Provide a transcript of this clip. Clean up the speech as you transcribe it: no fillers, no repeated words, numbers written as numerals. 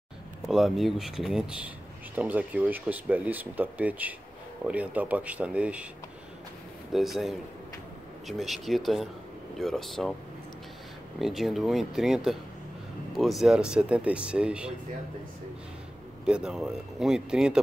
Olá amigos, clientes, estamos aqui hoje com esse belíssimo tapete oriental paquistanês, desenho de mesquita, né, de oração, medindo 1,30 por 0,76, perdão, 1,30.